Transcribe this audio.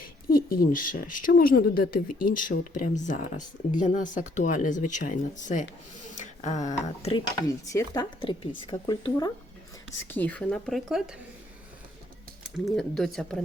І інше. Що можна додати в інше от прямо зараз? Для нас актуальне, звичайно, це трипільці, так, трипільська культура, скіфи, наприклад. Мені доця.